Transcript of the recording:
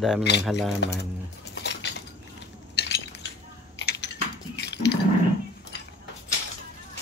Dami ng halaman.